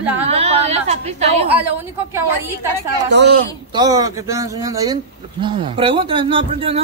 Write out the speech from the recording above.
A lo único que ahorita estaba Todo lo que estoy enseñando ahí. Nada. Pregúntame, no aprendió nada.